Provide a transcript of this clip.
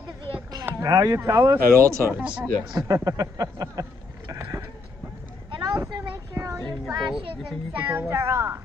Now you tell us? At all times, yes. And also make sure all your flashes and sounds are off.